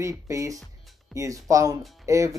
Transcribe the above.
Pace is found every.